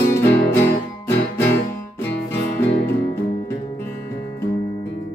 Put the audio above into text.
(no speech)